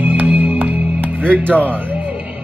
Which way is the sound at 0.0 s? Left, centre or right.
Right.